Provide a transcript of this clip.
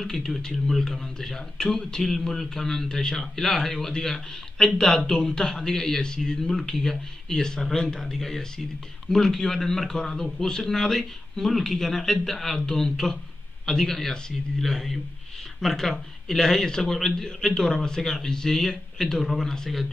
Tu'ti lmulka man tashaa, tu'ti lmulka man tashaa. Ilaahay oo adiga ciddaa doonta adiga ayaa siidid mulkiga iyo sarreynta, adiga ayaa siidid mulkigii oo dhan. Marka hore adigu kuu sugnaaday mulkigana, cidda aad doonto adiga ayaa siidid, Ilaahayo. Marka Ilaahay isagoo cidduu raba isagaa ciseeye, cidduu rabana isagaa.